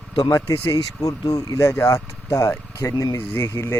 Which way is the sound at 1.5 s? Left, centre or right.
Left.